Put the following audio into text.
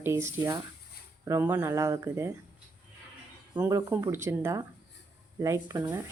டேஸ்டியாக ரொம்ப நல்லா இருக்குது. உங்களுக்கும் பிடிச்சிருந்தா லைக் பண்ணுங்கள்.